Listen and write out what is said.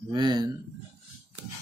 When.